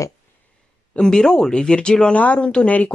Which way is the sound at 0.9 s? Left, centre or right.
Centre.